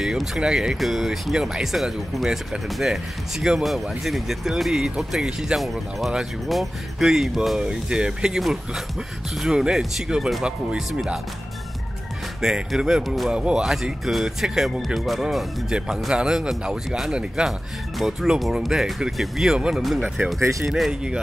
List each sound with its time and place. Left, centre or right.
0.0 s speech: centre
12.4 s speech: centre
13.3 s speech: centre
20.3 s speech: right
20.6 s speech: centre